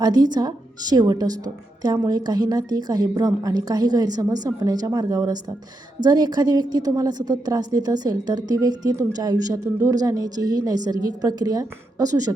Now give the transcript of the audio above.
आधीचा शेवट असतो. त्यामुळे काही नाती, काही भ्रम आणि काही गैरसमज संपण्याच्या मार्गावर असतात. जर एखादी व्यक्ती तुम्हाला सतत त्रास देत असेल, तर ती व्यक्ती तुमच्या आयुष्यातून दूर जाण्याची ही नैसर्गिक प्रक्रिया असू शकते.